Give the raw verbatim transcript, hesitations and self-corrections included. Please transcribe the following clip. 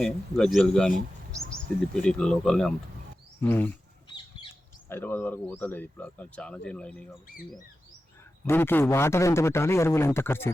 గజ్వేల్ కానీ సిద్దిపేట ఇట్లా లోకల్నే అమ్ముతాం. ఉమ్. హైదరాబాద్ వరకు పోతలేదు ఇప్పుడు, అక్కడ చాలా చేనులు అయినాయి కాబట్టి. దీనికి వాటర్ ఎంత పెట్టాలి? ఎరువులు ఎంత ఖర్చు?